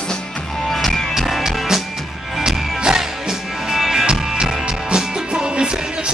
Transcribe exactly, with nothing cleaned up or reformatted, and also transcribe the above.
Hey! The